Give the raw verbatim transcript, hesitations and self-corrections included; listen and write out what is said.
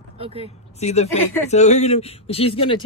Okay. See the fake. So we're gonna, she's gonna.